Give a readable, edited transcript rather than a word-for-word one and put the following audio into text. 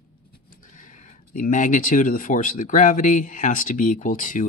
The magnitude of the force of the gravity has to be equal to